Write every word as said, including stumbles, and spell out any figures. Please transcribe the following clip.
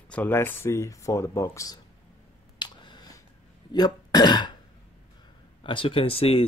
So let's see for the box. Yep. As you can see,